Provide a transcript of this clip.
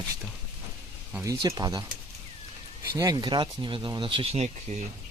To. No widzicie, pada. Śnieg, grad, nie wiadomo, znaczy śnieg.